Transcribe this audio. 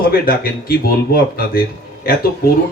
ভাবে ডাকেন, কি বলবো আপনাদের, এত করুণ।